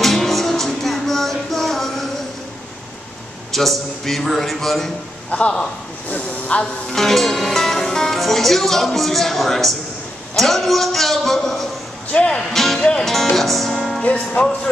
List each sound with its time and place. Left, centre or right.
0.0 s music: centre
3.5 s speech: centre
5.3 s speech: left
6.0 s hiss: left
6.9 s music: centre
8.2 s speech: centre
12.1 s speech: left
12.4 s speech: centre
14.0 s speech: left